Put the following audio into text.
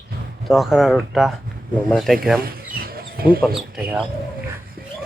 তো ওখানে রোডটা নর্মাল একটা গ্রাম, খুবই ভালো একটা গ্রাম।